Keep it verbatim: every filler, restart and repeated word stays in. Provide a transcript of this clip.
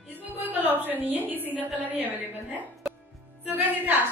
इसमें कोई colour option नहीं है, ये सिंगल कलर ही अवेलेबल है। सो गाइस, ये थे आज।